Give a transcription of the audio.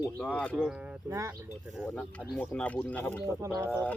สาธุ นะ อนุโมทนา โอ้นะอนุโมทนาบุญนะครับผมสาธุครับ